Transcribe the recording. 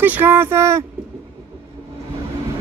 Straße.